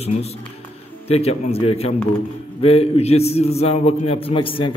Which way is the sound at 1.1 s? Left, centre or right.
Left.